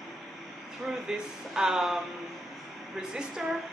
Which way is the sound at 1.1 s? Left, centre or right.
Centre.